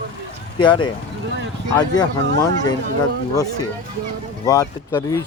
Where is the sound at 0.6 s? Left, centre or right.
Centre.